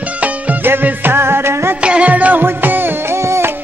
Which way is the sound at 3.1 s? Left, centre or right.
Right.